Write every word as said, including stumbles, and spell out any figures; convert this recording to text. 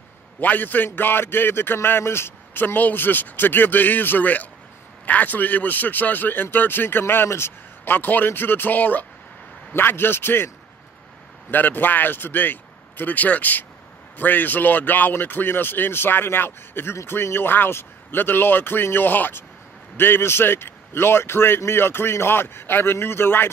Why you think God gave the commandments to Moses to give to Israel? Actually, it was six hundred thirteen commandments according to the Torah, not just ten. That applies today to the church. Praise the Lord. God want to clean us inside and out. If you can clean your house, let the Lord clean your heart. David said, Lord, create me a clean heart and renew the right